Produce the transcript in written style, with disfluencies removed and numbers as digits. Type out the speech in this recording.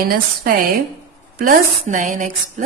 Minus 5 plus 9x.